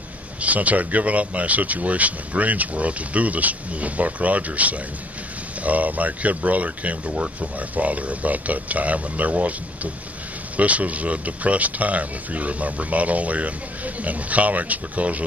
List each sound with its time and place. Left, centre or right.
0.4 s speech: right
10.6 s speech: right